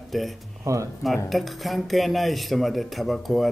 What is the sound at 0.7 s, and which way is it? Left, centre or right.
Speech, right.